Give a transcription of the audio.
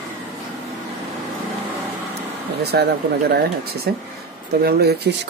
ऐसे शायद आपको नजर आए अच्छे से। तो अभी हम लोग एक चीज़।